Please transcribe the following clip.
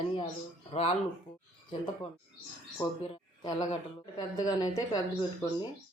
ధనియాలు, రాళ్ళు ఉప్పు, చింతపండు, కొబ్బరి, తెల్లగడ్డలు. పెద్దగానైతే పెద్ద పెట్టుకోండి.